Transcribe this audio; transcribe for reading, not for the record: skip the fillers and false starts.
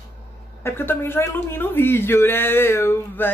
É porque eu também já ilumino o vídeo, né, meu?